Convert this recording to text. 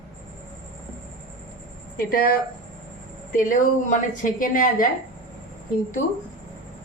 এটা তেলেও মানে ছেঁকে নেওয়া যায়, কিন্তু।